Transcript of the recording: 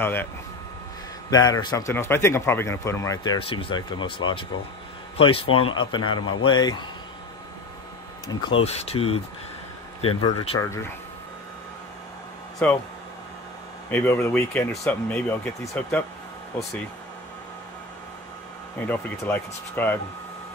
That or something else. But I think I'm probably going to put them right there. Seems like the most logical place for them, up and out of my way and close to the inverter charger. So maybe over the weekend or something, maybe I'll get these hooked up. We'll see. And don't forget to like and subscribe.